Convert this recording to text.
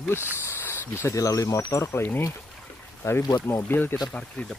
Bagus, bisa dilalui motor kalau ini. Tapi buat mobil kita parkir di depan.